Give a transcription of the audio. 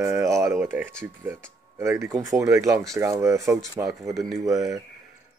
Oh, dat wordt echt super vet. En die komt volgende week langs. Dan gaan we foto's maken voor de nieuwe.